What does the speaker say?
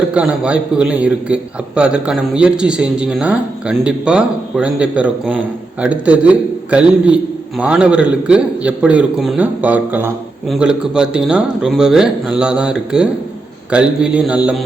அதற்கான வாய்ப்புகளும் இருக்குது. அப்போ அதற்கான முயற்சி செஞ்சீங்கன்னா கண்டிப்பாக குழந்தை பிறக்கும். அடுத்தது கல்வி மாணவர்களுக்கு எப்படி இருக்கும்னு பார்க்கலாம். உங்களுக்கு பார்த்தீங்கன்னா ரொம்பவே நல்லா தான் இருக்குது. கல்வியிலையும் நல்ல.